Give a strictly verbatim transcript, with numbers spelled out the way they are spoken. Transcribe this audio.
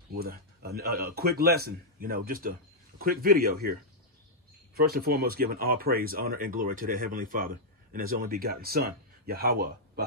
With a, a, a quick lesson, you know, just a, a quick video here. First and foremost, giving all praise, honor, and glory to the Heavenly Father and His only begotten Son, Yahweh.